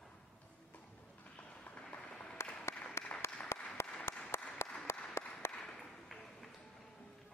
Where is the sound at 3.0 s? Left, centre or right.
Left.